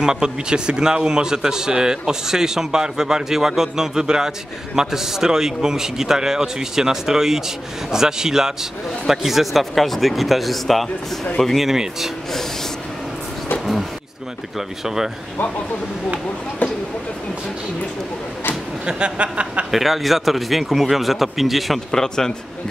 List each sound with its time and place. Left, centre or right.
0.0 s a man's voice: centre
11.7 s a man's voice: centre
18.9 s speech: right
19.7 s speech: centre
21.9 s speech: centre